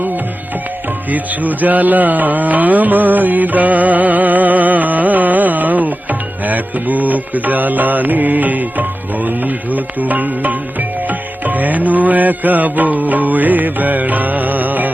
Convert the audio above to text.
কিছু জ্বালা আমায় দাও। এক বুক জ্বালানি বন্ধু তুমি কেন একা বয়ে বেড়াও?